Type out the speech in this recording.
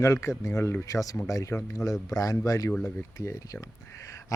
നിങ്ങൾക്ക് നിങ്ങളിൽ വിശ്വാസമുണ്ടായിരിക്കണം. നിങ്ങൾ ബ്രാൻഡ് വാല്യൂ ഉള്ള വ്യക്തിയായിരിക്കണം.